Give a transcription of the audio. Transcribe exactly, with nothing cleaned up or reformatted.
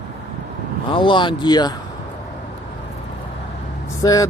Голландія. Все.